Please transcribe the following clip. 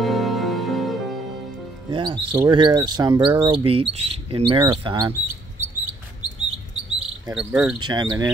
Yeah, so we're here at Sombrero Beach in Marathon. Got a bird chiming in.